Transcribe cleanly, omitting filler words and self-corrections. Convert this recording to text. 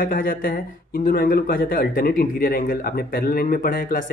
कहा जाता है? इन दोनों एंगल को कहा जाता है alternate interior angle. आपने पैरेलल लाइन में पढ़ा है क्लास।